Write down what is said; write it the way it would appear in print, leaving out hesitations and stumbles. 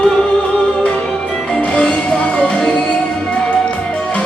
Ми як один.